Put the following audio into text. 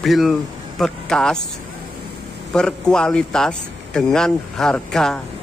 Mobil bekas berkualitas dengan harga